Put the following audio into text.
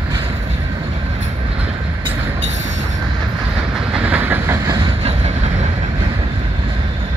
(no speech)